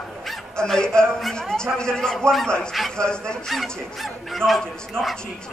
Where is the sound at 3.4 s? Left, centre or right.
Centre.